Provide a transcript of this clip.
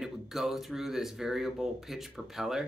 It would go through this variable pitch propeller.